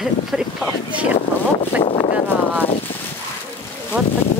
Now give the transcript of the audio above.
Припалдело. Вот так загорает. Вот так.